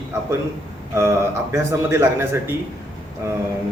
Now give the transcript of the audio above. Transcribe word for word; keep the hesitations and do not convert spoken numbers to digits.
आपण अ, अभ्यासामध्ये लागण्यासाठी. अ,